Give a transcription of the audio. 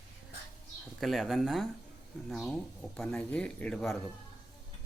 ಅದಕ್ಕಲ್ಲೇ ಅದನ್ನು ನಾವು ಓಪನ್ನಾಗಿ ಇಡಬಾರ್ದು.